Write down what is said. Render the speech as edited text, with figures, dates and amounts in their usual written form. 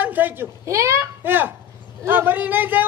થઈ ગયું. હે? હે, આ મરી નહીં જાય.